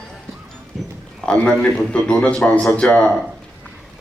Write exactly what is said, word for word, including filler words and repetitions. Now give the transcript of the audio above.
अण्णांनी फक्त दोनच माणसाच्या.